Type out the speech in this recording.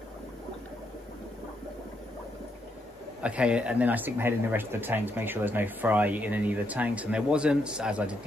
Okay, and then I stick my head in the rest of the tanks, make sure there's no fry in any of the tanks, and there wasn't, as I did